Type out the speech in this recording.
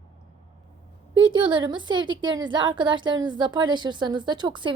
Videolarımı sevdiklerinizle, arkadaşlarınızla paylaşırsanız da çok sevinirim.